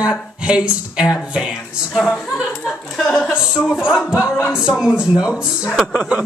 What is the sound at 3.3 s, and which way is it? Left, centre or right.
Speech, centre.